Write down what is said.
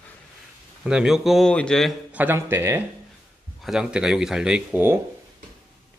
그 다음에 요거 이제 화장대가 여기 달려 있고.